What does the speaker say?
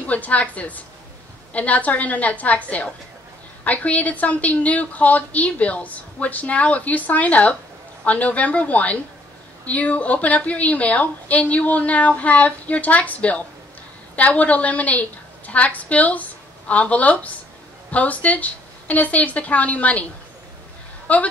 Taxes, and that's our internet tax sale. I created something new called eBills, which now if you sign up on November 1, you open up your email and you will now have your tax bill. That would eliminate tax bills, envelopes, postage, and it saves the county money. Over